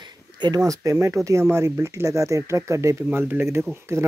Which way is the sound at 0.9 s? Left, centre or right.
Right.